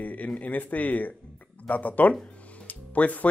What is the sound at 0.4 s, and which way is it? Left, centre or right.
A man's voice, left.